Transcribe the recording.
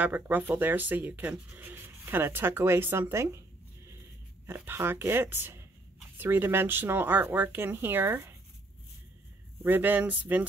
Fabric ruffle there so you can kind of tuck away something. Got a pocket, three-dimensional artwork in here, ribbons,